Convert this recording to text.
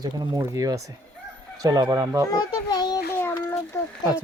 যেখানে মুরগিও আছে। চলো আবার আমরা। আচ্ছা।